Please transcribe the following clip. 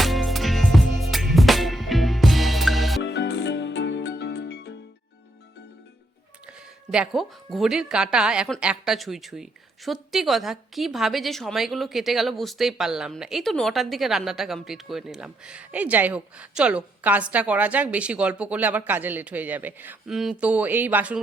দেখো ঘড়ির কাঁটা এখন একটা ছুঁই ছুঁই। সত্যি কথা, কিভাবে যে সময়গুলো কেটে গেল বুঝতেই পারলাম না। এই তো 9টার দিকে রান্নাটা কমপ্লিট করে নিলাম। এই যাই হোক, চলো কাজটা করা যাক, বেশি গল্প করলে আবার কাজে লেট হয়ে যাবে। তো এই বাসন।